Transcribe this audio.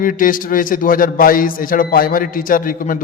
Test রয়েছে 2022, এছাড়াও primary teacher recruitment.